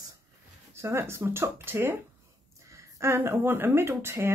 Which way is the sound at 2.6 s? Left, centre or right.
Right.